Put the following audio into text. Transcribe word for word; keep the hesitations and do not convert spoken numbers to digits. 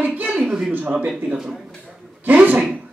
के लिनु दिनु छ र व्यक्तिगत रूपमा? केही छैन।